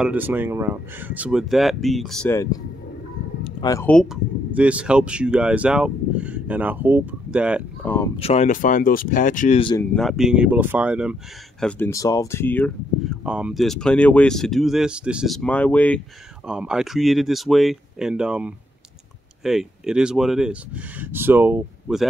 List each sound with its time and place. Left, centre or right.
0.0 s speech: centre
3.4 s speech: centre
7.8 s speech: centre
8.2 s speech: left
9.6 s speech: centre
9.9 s speech: centre
11.6 s speech: centre
13.2 s speech: centre